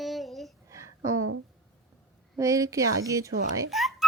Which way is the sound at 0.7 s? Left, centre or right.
Right.